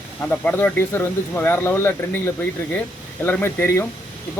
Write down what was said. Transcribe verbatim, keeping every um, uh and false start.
அந்த படத்தோட டீசர் வந்து சும்மா வேறு லெவலில் ட்ரெண்டிங்கில் போயிட்டுருக்கு, எல்லாருமே தெரியும். இப்போ.